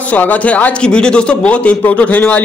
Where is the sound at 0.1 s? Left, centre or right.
Left.